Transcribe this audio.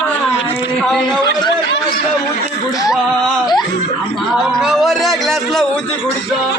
அவங்க ஒரே கிளாஸ்ல ஊத்தி குடிச்சா, அவங்க ஒரே கிளாஸ்ல ஊத்தி குடிச்சா.